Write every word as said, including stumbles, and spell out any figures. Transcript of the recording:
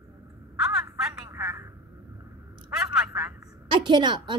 I'm unfriending her. Where's my friends? I cannot.